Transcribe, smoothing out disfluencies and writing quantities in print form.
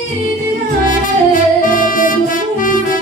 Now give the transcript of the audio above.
Madre, que tu amor es.